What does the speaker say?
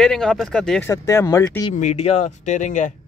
Steering आप इसका देख सकते हैं, multi media steering है।